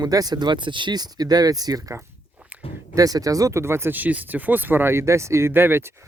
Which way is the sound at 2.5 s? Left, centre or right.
Centre.